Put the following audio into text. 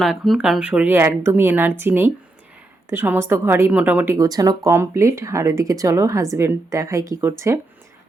এখন, কারণ শরীরে একদমই এনার্জি নেই। তো সমস্ত ঘরই মোটামুটি গোছানো কমপ্লিট। আর ওইদিকে চলো হাজব্যান্ড দেখাই কি করছে।